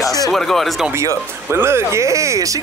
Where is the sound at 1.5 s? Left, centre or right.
Right.